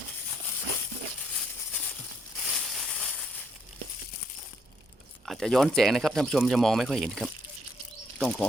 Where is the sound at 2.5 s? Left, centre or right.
Centre.